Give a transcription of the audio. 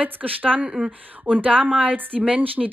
Gestanden und damals die Menschen, die